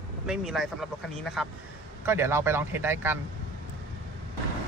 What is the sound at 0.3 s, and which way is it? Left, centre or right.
Speech, centre.